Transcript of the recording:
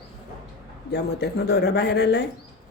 ज्या मोत्यातनं दोरा बाहेर आला आहे.